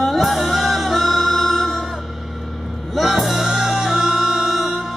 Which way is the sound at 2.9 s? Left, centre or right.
Centre.